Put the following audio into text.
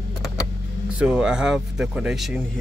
So I have the connection here.